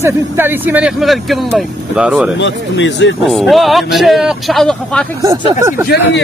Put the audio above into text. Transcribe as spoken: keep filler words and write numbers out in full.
تاع سيمانه خمي غادي الله. ضروري. واقش قش. الجالية.